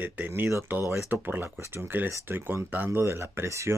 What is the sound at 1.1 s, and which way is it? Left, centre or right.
Speech, right.